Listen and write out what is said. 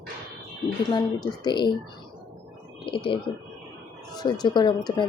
বিমান বিধ্বস্ত এটা সহ্য করার মতো না।